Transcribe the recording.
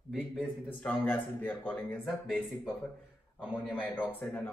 Weak base with a strong acid we are calling as a basic buffer. Ammonium hydroxide and